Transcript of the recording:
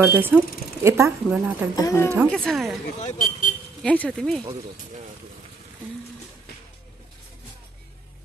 गर्दैछौँ। यता हाम्रो नाटक देखाउने ठाउँ। के छ? यहीँ छौ तिमी?